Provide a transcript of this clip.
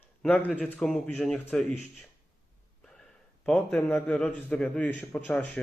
Nagle dziecko mówi, że nie chce iść. Potem nagle rodzic dowiaduje się po czasie,